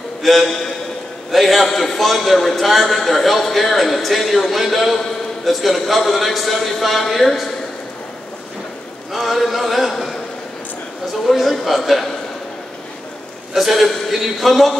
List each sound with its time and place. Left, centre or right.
0.2 s a man's voice: centre
9.1 s a man's voice: centre
11.2 s a man's voice: centre
13.5 s a man's voice: centre